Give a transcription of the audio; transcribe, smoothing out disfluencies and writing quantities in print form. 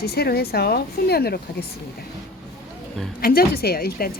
새로 해서 후면으로 가겠습니다. 네. 앉아주세요. 일단.